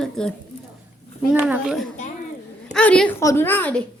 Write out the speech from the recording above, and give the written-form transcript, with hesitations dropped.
เกิน น่ารักด้วย อ้าวเดี๋ยวขอดูหน้าหน่อยดิ